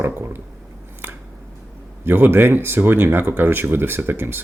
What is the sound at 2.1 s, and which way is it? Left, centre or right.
Speech, right.